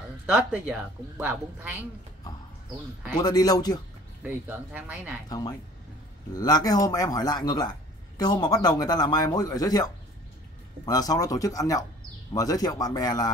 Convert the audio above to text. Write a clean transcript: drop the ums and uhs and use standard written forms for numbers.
Tết tới giờ cũng 3-4 tháng. 4-5 tháng. Cô ta đi lâu chưa? Đi cỡ tháng mấy này. Tháng mấy. Là cái hôm mà em hỏi lại ngược lại, cái hôm mà bắt đầu người ta làm mai mối gọi giới thiệu, và sau đó tổ chức ăn nhậu và giới thiệu bạn bè là.